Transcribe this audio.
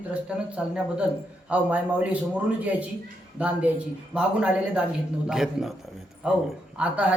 रस्त्यानं चालण्याबद्दल हो मायमाऊली समोरूनच यायची, दान द्यायची, मागून आलेले दान घेत नव्हता. घेत नव्हता, घेत. हो, आता.